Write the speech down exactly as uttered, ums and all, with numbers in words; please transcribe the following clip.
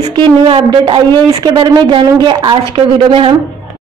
इसकी new update आई है, इसके बारे में जानेंगे आज के वीडियो में हम।